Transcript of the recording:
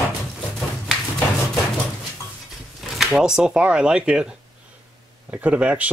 Well, so far I like it. I could have